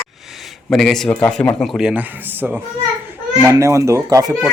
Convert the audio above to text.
ಬನ್ನಿ ಗೈಸ್, ಇವಾಗ ಕಾಫಿ ಮಾಡ್ಕೊಂಡು ಕುಡಿಯೋಣ. ಸೊ ಮೊನ್ನೆ ಒಂದು ಕಾಫಿ.